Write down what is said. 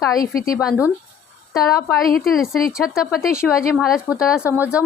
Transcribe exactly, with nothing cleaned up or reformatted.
काळी फिती बांधून तलावपाळी येथील श्री छत्रपती शिवाजी महाराज पुतळ्यासमोर जमून.